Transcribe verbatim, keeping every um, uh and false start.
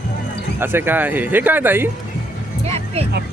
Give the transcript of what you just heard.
असे काय आहे? हे काय ताई?